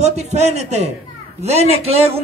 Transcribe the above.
Ό,τι φαίνεται δεν εκλέγουμε.